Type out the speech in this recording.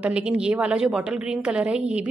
लेकिन ये वाला जो bottle green colour है ये भी।